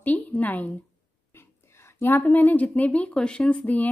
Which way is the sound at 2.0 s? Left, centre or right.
Left.